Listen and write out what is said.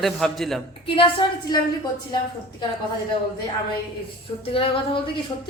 ভাবছিলাম কেনার সময় চিল্লামিল্লি করছিলাম। সত্যিকারের কথা যেটা বলতে, আমি সত্যিকারের কথা বলতে কি সত্যি।